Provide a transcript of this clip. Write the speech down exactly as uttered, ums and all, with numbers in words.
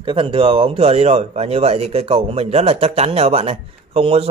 Cái phần thừa của ống thừa đi rồi. Và như vậy thì cây cầu của mình rất là chắc chắn nha các bạn này, không có.